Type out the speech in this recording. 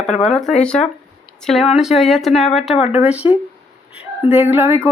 ব্যাপার বলো তো, এইসব ছেলে মানুষ হয়ে যাচ্ছে না ব্যাপারটা বড্ড বেশি, কিন্তু এগুলো আমি।